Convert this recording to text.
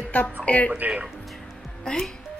Top air. Ako, Badero. Ay!